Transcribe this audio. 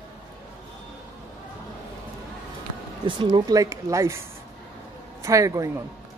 This look like life fire going on.